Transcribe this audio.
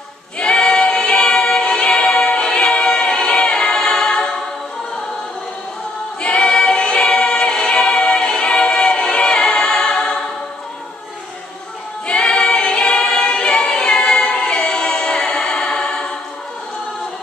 Yeah.